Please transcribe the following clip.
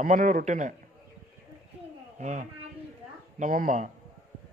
ಅಮ್ಮನೂ ರೊಟ್ಟಿನೇ. ಹಾಂ, ನಮ್ಮಮ್ಮ.